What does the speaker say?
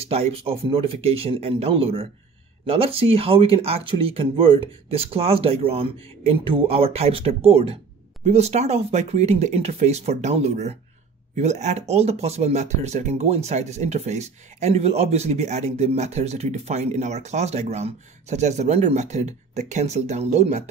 Types of notification and downloader. Now let's see how we can actually convert this class diagram into our TypeScript code. We will start off by creating the interface for downloader. We will add all the possible methods that can go inside this interface, and we will obviously be adding the methods that we defined in our class diagram, such as the render method, the cancel download method.